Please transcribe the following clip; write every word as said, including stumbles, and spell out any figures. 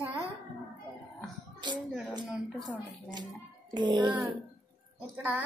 చూడండి ఉంటే చూడట్లేదు. ఇక్కడ.